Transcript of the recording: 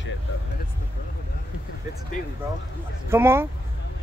It's daily, bro. Come on.